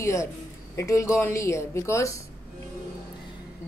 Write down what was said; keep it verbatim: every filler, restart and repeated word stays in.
Here. It will go only here because.